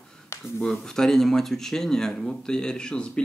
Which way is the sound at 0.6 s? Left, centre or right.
Centre.